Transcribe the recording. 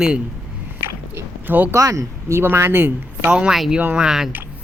1โทก้อนมีประมาณ1ซองใหม่มีประมาณ